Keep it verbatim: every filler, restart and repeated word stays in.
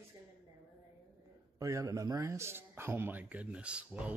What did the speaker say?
Oh, you have it memorized? Yeah. Oh my goodness. Well,